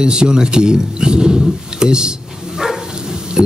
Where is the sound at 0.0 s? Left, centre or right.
Right.